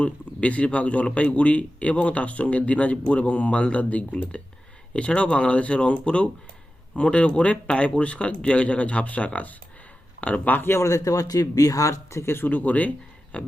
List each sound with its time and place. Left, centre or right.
0.0 s speech: left
10.7 s speech: left
12.3 s speech: left